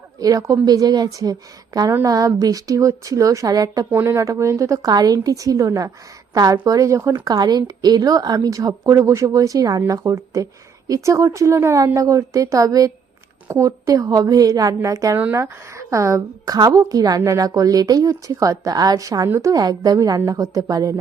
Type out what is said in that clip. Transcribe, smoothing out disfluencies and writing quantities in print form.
এরকম বেজে গেছে, কেননা বৃষ্টি হচ্ছিল 8:30 8:45 পর্যন্ত তো কারেন্টই ছিল না। তারপরে যখন কারেন্ট এলো আমি ঝপ করে বসে পড়েছি রান্না করতে। ইচ্ছা করছিল না রান্না করতে, তবে করতে হবে রান্না, কেননা খাবো কি রান্না না করলে, এটাই হচ্ছে কথা। আর শানু তো একদমই রান্না করতে পারে না।